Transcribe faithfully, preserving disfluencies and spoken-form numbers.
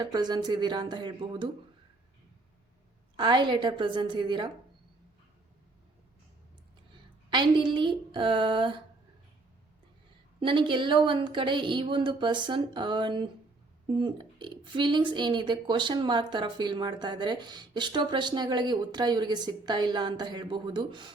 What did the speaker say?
Presence ಇದ್ದೀರಾ ಅಂತ ಹೇಳ್ಬಹುದು. I letter presence ಇದ್ದೀರಾ. ಆ್ಯಂಡ್ ಇಲ್ಲಿ ನನಗೆಲ್ಲೋ ಒಂದು ಕಡೆ ಈ ಒಂದು ಪರ್ಸನ್ ಫೀಲಿಂಗ್ಸ್ ಏನಿದೆ, ಕ್ವಶನ್ ಮಾರ್ಕ್ ಥರ ಫೀಲ್ ಮಾಡ್ತಾ ಇದ್ದಾರೆ. ಎಷ್ಟೋ ಪ್ರಶ್ನೆಗಳಿಗೆ ಉತ್ತರ ಇವರಿಗೆ ಸಿಗ್ತಾ ಇಲ್ಲ ಅಂತ ಹೇಳಬಹುದು.